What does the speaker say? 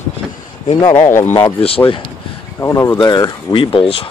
And not all of them, obviously. That one over there, Weebles.